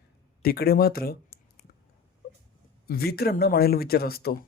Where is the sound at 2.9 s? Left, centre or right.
Left.